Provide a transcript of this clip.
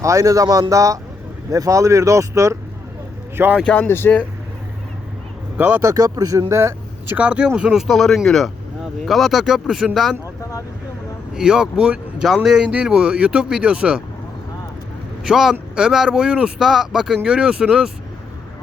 Aynı zamanda vefalı bir dosttur. Şu an kendisi Galata Köprüsü'nde, çıkartıyor musun ustaların gülü? Galata Köprüsü'nden. Yok, bu canlı yayın değil, bu YouTube videosu. Şu an Ömer Boyun Usta, bakın görüyorsunuz.